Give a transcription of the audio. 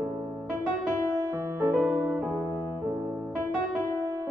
(no speech)